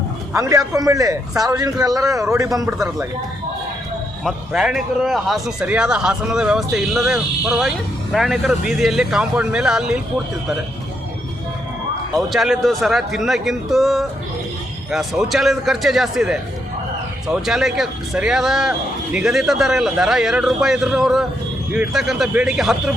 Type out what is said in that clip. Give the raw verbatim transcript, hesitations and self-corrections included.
ಅಂಗಡಿ ಹಾಕೊಂಬಿಡ್ಲಿ, ಸಾರ್ವಜನಿಕರೆಲ್ಲರೂ ರೋಡಿಗೆ ಬಂದ್ಬಿಡ್ತಾರೆ ಅತ್ಲಾಗೆ. ಮತ್ತು ಪ್ರಯಾಣಿಕರು ಹಾಸನ ಸರಿಯಾದ ಹಾಸನದ ವ್ಯವಸ್ಥೆ ಇಲ್ಲದೆ ಪರವಾಗಿ ಪ್ರಯಾಣಿಕರು ಬೀದಿಯಲ್ಲಿ, ಕಾಂಪೌಂಡ್ ಮೇಲೆ ಅಲ್ಲಿ ಇಲ್ಲಿ ಕೂರ್ತಿರ್ತಾರೆ. ಶೌಚಾಲಯದ್ದು ಸರ ತಿನ್ನಕ್ಕಿಂತ ಆ ಶೌಚಾಲಯದ ಖರ್ಚೇ ಜಾಸ್ತಿ ಇದೆ. ಶೌಚಾಲಯಕ್ಕೆ ಸರಿಯಾದ ನಿಗದಿತ ದರ ಇಲ್ಲ. ದರ ಎರಡು ರೂಪಾಯಿ ಇದ್ರೂ ಅವರು ಇರ್ತಕ್ಕಂಥ ಬೇಡಿಕೆ ಹತ್ತು ರೂಪಾಯಿ.